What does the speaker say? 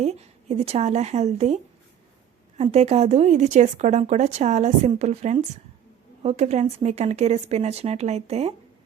ఇది చాలా హెల్తీ. అంతేకాదు ఇది చేసుకోవడం కూడా చాలా simple friends. Okay friends, మీకు కనుక ఈ రెసిపీ నచ్చినట్లయితే.